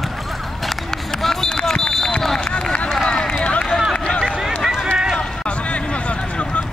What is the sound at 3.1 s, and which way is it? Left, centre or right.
Run, left.